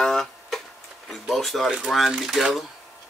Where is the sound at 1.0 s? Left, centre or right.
Centre.